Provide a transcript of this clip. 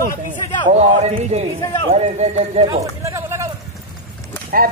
For the orange team, where is it, Jaipur?